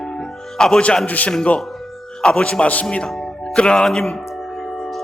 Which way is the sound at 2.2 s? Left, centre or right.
Centre.